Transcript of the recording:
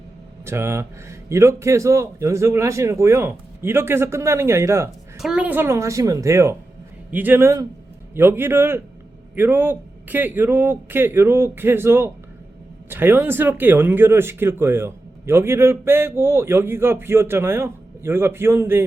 자, 이렇게 해서 연습을 하시고요. 이렇게 해서 끝나는 게 아니라 설렁설렁 하시면 돼요. 이제는 여기를 이렇게 이렇게 이렇게 해서 자연스럽게 연결을 시킬 거예요. 여기를 빼고 여기가 비었잖아요. 여기가 비었는데.